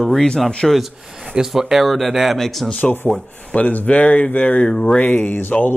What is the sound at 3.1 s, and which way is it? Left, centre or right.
Speech, left.